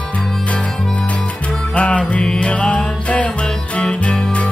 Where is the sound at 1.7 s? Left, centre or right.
Left.